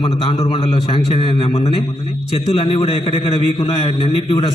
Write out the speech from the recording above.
మన తాండూరు మండలంలో శాంక్షన్ అయిన మొన్ననే చెత్తులు అన్నీ కూడా ఎక్కడెక్కడ వీక్ ఉన్నాయో వాటిని అన్నింటినీ కూడా.